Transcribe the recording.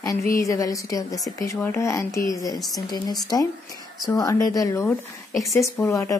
And V is the velocity of the seepage water and T is the instantaneous time. So under the load, excess pore water.